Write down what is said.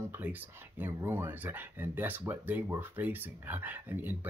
Place in ruins, and that's what they were facing. But